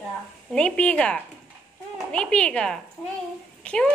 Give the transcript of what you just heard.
नहीं पिएगा? नहीं पिएगा? नहीं। क्यों?